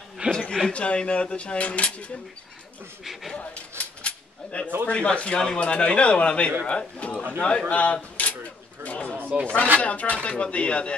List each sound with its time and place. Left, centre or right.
0.3 s a man's voice: centre
3.3 s a sound: left
4.8 s speech: left
9.3 s speech: centre
9.8 s speech: left